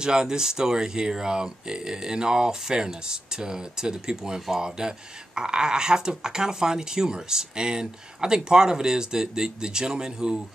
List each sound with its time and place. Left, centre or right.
0.0 s speech: centre